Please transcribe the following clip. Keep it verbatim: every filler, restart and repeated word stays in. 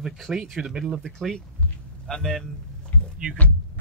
The cleat, through the middle of the cleat, and then you can.